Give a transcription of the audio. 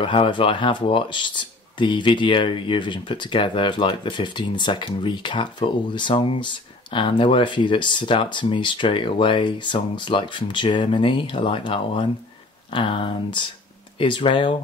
However, I have watched the video Eurovision put together of like the 15-second recap for all the songs, and there were a few that stood out to me straight away. Songs like from Germany, I like that one, and Israel.